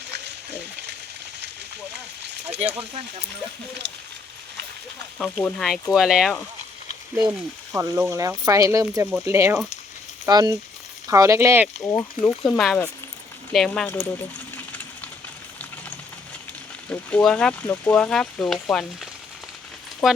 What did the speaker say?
เออ เดี๋ยวคนฟังกันเนาะ ทองคูณหายกลัวแล้ว เริ่มผ่อนลงแล้ว ไฟเริ่มจะหมดแล้ว ตอนเผาแรกๆ โอ้ลุกขึ้นมาแบบแรงมากดูดูดูหนูกลัวครับ หนูกลัวครับ ดูควัน